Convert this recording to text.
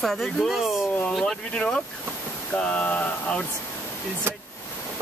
Further than this? 1 minute walk out inside.